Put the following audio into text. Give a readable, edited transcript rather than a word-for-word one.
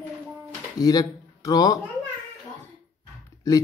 Electrolytic.